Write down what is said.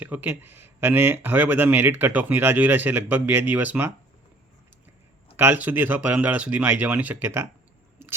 Okay, અને હવે બધા મેરિટ કટ ઓફની રાહ જોઈ રહ્યા છે. લગભગ 2 દિવસમાં, કાલ સુધી અથવા પરમદાડા સુધીમાં આવી જવાની શક્યતા.